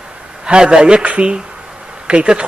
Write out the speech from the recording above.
هذا يكفي كي تدخل.